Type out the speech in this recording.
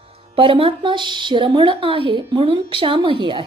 परमात्मा श्रमण आहे म्हणून क्षामही आहे.